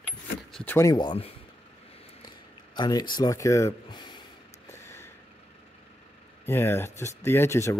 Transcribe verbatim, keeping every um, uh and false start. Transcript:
So twenty-one, and it's like a, yeah, just the edges are